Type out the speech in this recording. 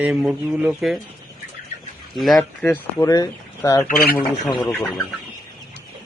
এই মুরগিগুলোকে lab test করে তারপরে মুরগি সংগ্রহ করবেন।